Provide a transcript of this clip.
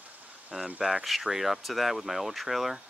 and then back straight up to that with my old trailer.